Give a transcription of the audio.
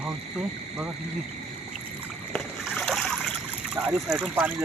दिसतोय बघा किती चारी साईडून पाणी.